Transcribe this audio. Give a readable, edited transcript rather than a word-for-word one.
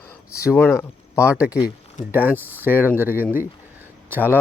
శివన పాటకి డ్యాన్స్ చేయడం జరిగింది. చాలా.